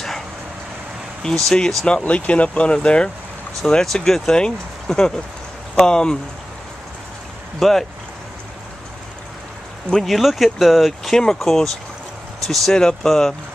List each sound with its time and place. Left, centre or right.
1.2 s speech: centre
1.9 s speech: left
7.6 s speech: centre
10.0 s speech: centre